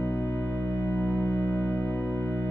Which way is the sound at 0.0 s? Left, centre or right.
Left.